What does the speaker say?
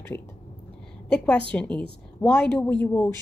The question is, why do we wash